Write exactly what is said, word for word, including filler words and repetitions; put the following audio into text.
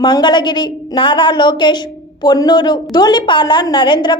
Mangalagiri Nara Lokesh, Ponnuru Dhulipala Narendra.